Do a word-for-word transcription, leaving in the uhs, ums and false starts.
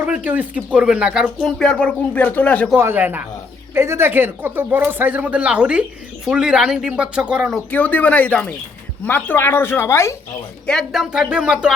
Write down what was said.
করবেন, কেউ স্কিপ করবেন না, কারণ কোন পেয়ার পর কোন পেয়ার চলে আসে কোয়া যায় না। হ্যাঁ। এই যে দেখেন কত বড় সাইজের মধ্যে লাহোরি, ফুললি রানিং ডিম বাচ্চা করানো, কেউ দেবে না এই দামে, মাত্র আঠারোশো না ভাই? হ্যাঁ ভাই। একদম থাকবে মাত্র।